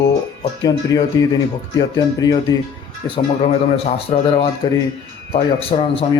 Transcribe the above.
અત્યંત પ્રિય હતી, તેની ભક્તિ અત્યંત પ્રિય હતી. એ સમગ્ર મેં તમને શાસ્ત્ર આધારે વાત કરી. તારી અક્ષરાનંદ સ્વામી.